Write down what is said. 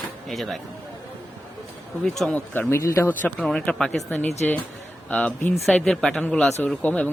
এই যে দেখেন, খুবই চমৎকার। মিডিলটা হচ্ছে আপনার অনেকটা পাকিস্তানি যে বিন সাইদের প্যাটার্নগুলো আছে ওরকম, এবং